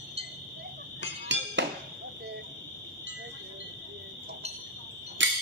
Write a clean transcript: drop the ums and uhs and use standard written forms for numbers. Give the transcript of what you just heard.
Okay. Thank you.